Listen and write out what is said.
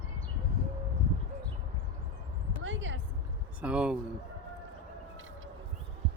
Kolay gelsin. Sağ ol.